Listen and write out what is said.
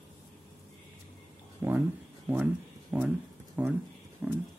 1 1 1 1 1.